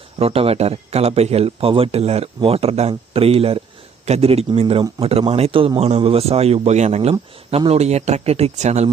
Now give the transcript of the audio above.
Rotavator, கலப்பைகள், power tiller, water tank, trailer, கதிரடிக்கும் இயந்திரம் மற்றும் அனைத்து விதமான விவசாய உபகரணங்களும் நம்மளுடைய Tractor Tech channel.